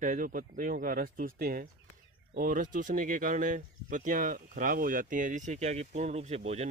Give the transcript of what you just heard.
है जो पत्तियों का रस चूसते हैं और रस चूसने के कारण पत्तियां खराब हो जाती हैं, जिससे क्या कि पूर्ण रूप से भोजन।